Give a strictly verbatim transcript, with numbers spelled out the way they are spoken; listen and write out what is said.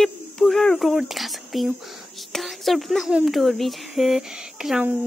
पूरा रोड दिखा सकती हूँ गाइस, और अपना होम टूर भी कराऊंगी।